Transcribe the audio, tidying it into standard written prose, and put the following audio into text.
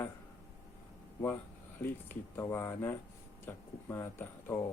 Vavakkhitvāna cakkhumā, tato